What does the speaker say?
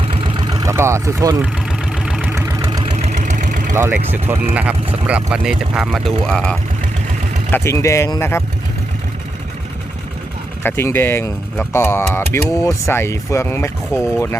แล้วก็สุทน ล้อเหล็กสุทนนะครับสำหรับวันนี้จะพามาดู กระทิงแดงนะครับ กระทิงแดงแล้วก็บิ้วใส่เฟืองแมคโครนะ